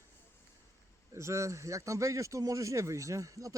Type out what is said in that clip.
Że jak tam wejdziesz, to możesz nie wyjść, nie? Dlatego